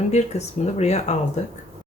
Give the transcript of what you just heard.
Bir kısmını buraya aldık.